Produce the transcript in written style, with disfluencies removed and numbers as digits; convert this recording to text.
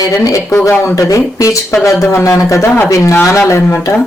Iron ఎక్కువగా ఉంటది. పీచు పదార్థం అన్నాను కదా, అవి నానాలన్నమాట.